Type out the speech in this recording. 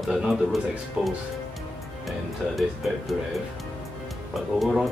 Now the roots exposed and there's bad breath. But overall,